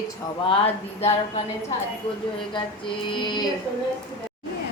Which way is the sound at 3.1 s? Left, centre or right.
Centre.